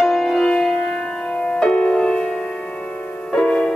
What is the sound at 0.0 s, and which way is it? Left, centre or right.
Music, centre.